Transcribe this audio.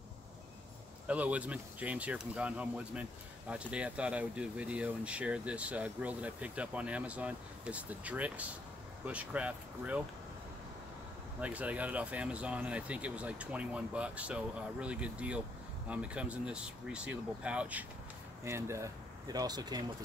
Hello Woodsman, James here from Gone Home Woodsman. Today I thought I would do a video and share this grill that I picked up on Amazon. It's the Drix Bushcraft Grill. Like I said, I got it off Amazon and I think it was like 21 bucks, so really good deal. It comes in this resealable pouch, and it also came with a